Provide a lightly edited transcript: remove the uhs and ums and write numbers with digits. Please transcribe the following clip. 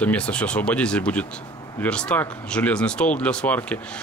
Это место все освободить, здесь будет верстак, железный стол для сварки.